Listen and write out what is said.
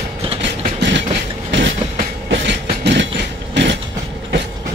(no speech)